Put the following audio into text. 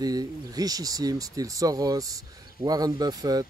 Des richissimes, style Soros, Warren Buffett.